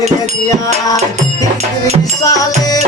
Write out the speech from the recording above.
জিয়ার 30 সালে।